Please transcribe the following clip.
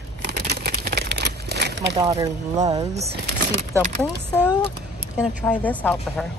My daughter loves soup dumplings, so I'm going to try this out for her.